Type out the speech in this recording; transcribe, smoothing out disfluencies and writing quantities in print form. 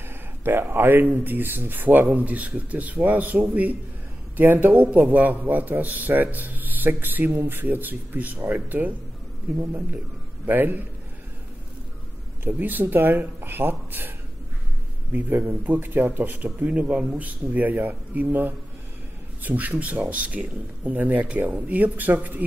Bei allen diesen Foren diskutiert. Das war so, wie der in der Oper war, war das seit 647 bis heute immer mein Leben. Weil der Wiesenthal hat, wie wir beim Burgtheater auf der Bühne waren, mussten wir ja immer zum Schluss rausgehen und eine Erklärung. Ich habe gesagt,